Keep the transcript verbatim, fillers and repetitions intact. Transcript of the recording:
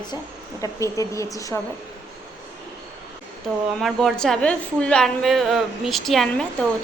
এটা পেতে দিয়েছি সবে। তো আমার বর যাবে, ফুল আনবে, মিষ্টি আনবে, তো।